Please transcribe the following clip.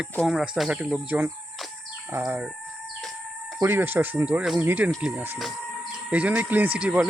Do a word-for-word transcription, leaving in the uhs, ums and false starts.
কম রাস্তাঘাটে লোকজন, আর পরিবেশটা সুন্দর এবং neat and clean আসলে, এই জন্যই ক্লিন সিটি বলে।